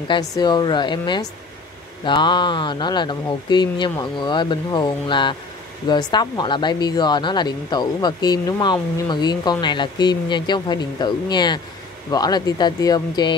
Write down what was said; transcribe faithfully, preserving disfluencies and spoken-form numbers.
Casio rờ em ét. Đó, nó là đồng hồ kim nha mọi người ơi. Bình thường là G-Shock hoặc là Baby G nó là điện tử và kim đúng không? Nhưng mà riêng con này là kim nha, chứ không phải điện tử nha. Vỏ là titanium cho em.